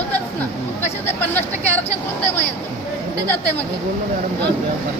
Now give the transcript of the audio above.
होतच ना. कशाचं 50% आरक्षण कोणतं आहे मग यांचं? कुठे जात आहे मग हे?